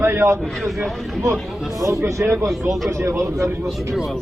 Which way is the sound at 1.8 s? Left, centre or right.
Right.